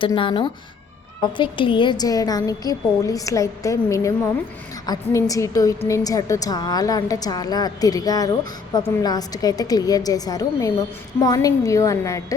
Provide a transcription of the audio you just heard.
చెప్తున్నాను. Traffic clear చేయడానికి పోలీసులు అయితే మినిమం అటు నుంచి ఇటు, ఇటు నుంచి అటు చాలా అంటే చాలా తిరిగారు. పాపం లాస్ట్కి అయితే క్లియర్ చేశారు. మేము మార్నింగ్ వ్యూ అన్నట్టు.